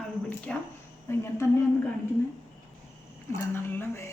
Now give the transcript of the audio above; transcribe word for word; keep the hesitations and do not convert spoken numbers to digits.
ആവി പിടിക്കാം. അതിങ്ങനെ തന്നെയാണ് കാണിക്കുന്നത്. ഇത് നല്ല.